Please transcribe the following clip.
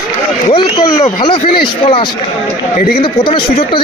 গোল করলো, ভালো ফিনিশ পলাশ। এটি কিন্তু প্রথমে সুযোগটা।